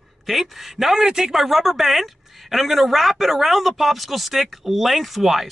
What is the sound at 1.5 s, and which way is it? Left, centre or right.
A man's voice, centre.